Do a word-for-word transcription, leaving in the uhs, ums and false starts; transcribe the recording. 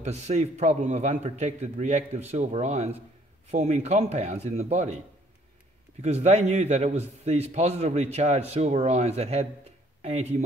Perceived problem of unprotected reactive silver ions forming compounds in the body, because they knew that it was these positively charged silver ions that had anti